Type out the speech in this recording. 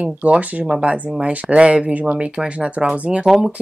Gosta de uma base mais leve, de uma make mais naturalzinha, como que